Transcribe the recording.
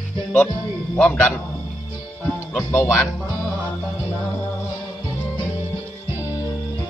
ลดความดัน ลดเบาหวาน